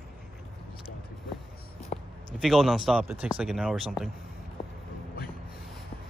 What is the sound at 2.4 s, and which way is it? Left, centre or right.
Speech, centre.